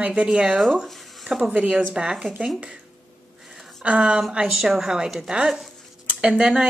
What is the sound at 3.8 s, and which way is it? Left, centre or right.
Speech, right.